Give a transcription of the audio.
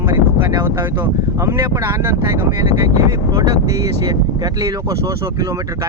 અમારી દુકાને આવતા હોય તો અમને પણ આનંદ થાય કે અમે એને કંઈક એવી પ્રોડક્ટ દઈએ છીએ કે આટલી લોકો 100-100 કિલોમીટર.